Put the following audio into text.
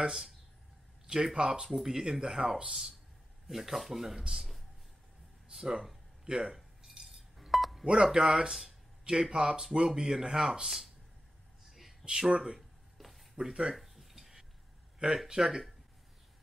J-Pops will be in the house in a couple of minutes. So, yeah. What up, guys? J-Pops will be in the house shortly. What do you think? Hey, check it.